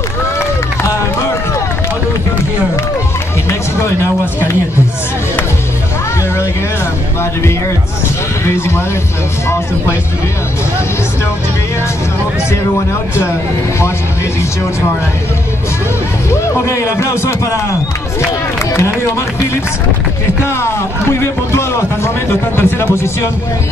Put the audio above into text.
Mark, how do you feel here in Mexico, in Aguascalientes? Feeling really good. I'm glad to be here. It's amazing weather. It's an awesome place to be. I'm stoked to be here. So I hope to see everyone out to watch an amazing show tomorrow night. Ok, el aplauso es para el amigo Mark Phillips, que está muy bien puntuado hasta el momento, está en tercera posición.